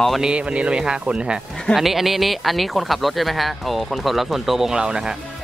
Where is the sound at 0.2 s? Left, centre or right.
Right.